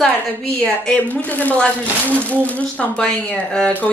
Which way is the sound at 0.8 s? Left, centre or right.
Centre.